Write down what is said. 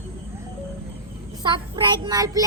Subscribe ಮಲ್ಪ್ಲೆ.